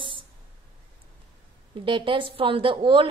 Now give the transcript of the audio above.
Debtors from the old.